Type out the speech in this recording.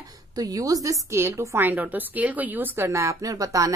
तो use this scale to find out, तो scale को यूज करना है आपने और बताना।